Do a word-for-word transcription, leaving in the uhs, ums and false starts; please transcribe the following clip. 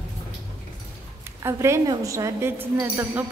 А время уже обеденное давно.